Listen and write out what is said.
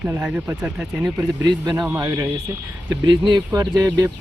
national highway પસાર થાય છે, એની ઉપર જે બ્રિજ બનાવવામાં આવી રહ્યો છે, તે બ્રિજની ઉપર જે બે